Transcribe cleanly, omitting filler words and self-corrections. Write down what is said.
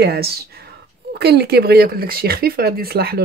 وكاين اللي كيبغي ياكل داكشي خفيف غادي يصلح له.